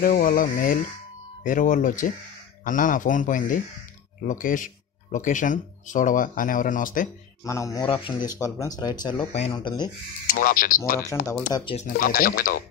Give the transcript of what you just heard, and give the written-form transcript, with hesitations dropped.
వేరే వాళ్ళ మెయిల్ వేరే వాళ్ళు వచ్చి అన్న నా ఫోన్ పోయింది లొకేషన్ చూడవా అని ఎవరైనా వస్తే మనం మోర్ ఆప్షన్ తీసుకోవాలి ఫ్రెండ్స్. రైట్ సైడ్లో పైన ఉంటుంది More options. More option double tap చేసినట్లయితే. Window.